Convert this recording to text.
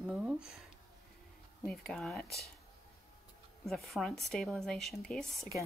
Move. We've got the front stabilization piece. Again,